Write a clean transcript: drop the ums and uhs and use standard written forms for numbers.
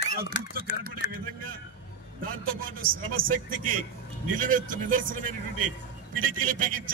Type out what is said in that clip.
ఆ గుర్తు కనపడే విధంగా, దాంతోపాటు శ్రమశక్తికి నిలువెత్తు నిదర్శనమైనటువంటి పిడికిలి బిగించి.